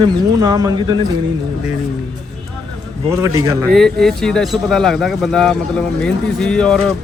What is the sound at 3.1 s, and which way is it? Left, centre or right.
Speech, centre.